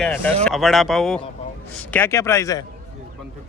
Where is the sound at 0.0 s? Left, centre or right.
Centre.